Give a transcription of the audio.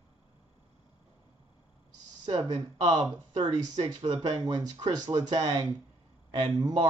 7 of 36 for the Penguins, Kris Letang and Mark.